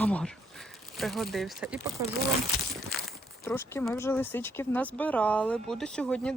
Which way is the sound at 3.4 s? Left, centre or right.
Centre.